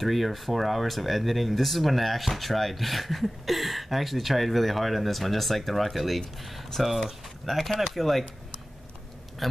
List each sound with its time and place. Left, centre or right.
0.0 s speech: centre
9.4 s speech: centre